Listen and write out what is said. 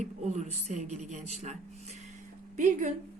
Oluruz sevgili gençler. Bir gün